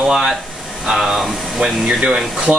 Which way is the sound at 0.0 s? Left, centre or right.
Centre.